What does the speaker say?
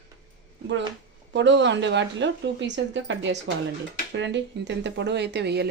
ఇప్పుడు పొడవుగా ఉండే వాటిలో 2 పీసెస్గా కట్ చేసుకోవాలండి. చూడండి, ఇంతెంత పొడవు అయితే వేయలేదు.